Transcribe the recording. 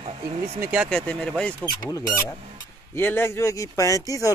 English में क्या कहते हैं मेरे भाई, इसको भूल गया यार। ये लेग जो है कि 35 और।